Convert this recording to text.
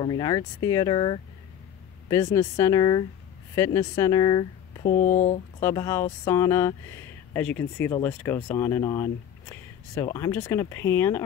Performing Arts Theater, business center, fitness center, pool, clubhouse, sauna. As you can see, the list goes on and on. So I'm just going to pan.